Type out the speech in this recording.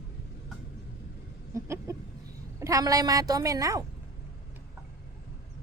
ไปทำอะไรมาตัวเหม็นเน่า